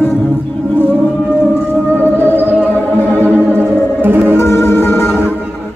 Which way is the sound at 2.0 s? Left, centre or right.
Left.